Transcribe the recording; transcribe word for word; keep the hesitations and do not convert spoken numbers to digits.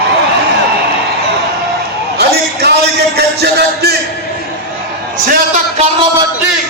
అని కాలికి గచ్చె కట్టి, చేత కర్ర బట్టి.